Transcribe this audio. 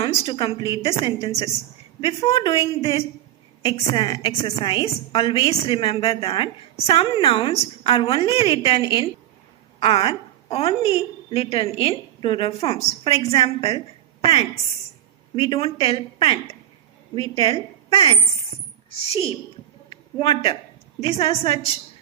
To complete the sentences. Before doing this exercise, always remember that some nouns are only written in plural forms. For example, pants. We don't tell pant, we tell pants. Sheep, water. These are such.